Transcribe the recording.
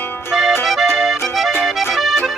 (no speech)